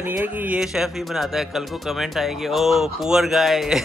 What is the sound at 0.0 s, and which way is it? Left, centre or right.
Speech, centre.